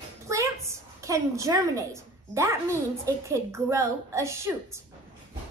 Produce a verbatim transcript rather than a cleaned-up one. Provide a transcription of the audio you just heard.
Plants can germinate. That means it could grow a shoot.